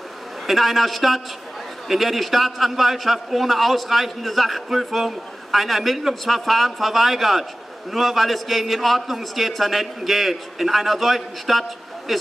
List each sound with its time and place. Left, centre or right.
0.5 s a man's voice: centre